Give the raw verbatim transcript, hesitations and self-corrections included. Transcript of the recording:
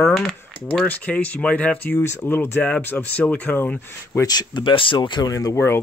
Worst case, you might have to use little dabs of silicone, which the best silicone in the world.